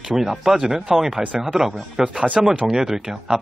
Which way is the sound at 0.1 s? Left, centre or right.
Centre.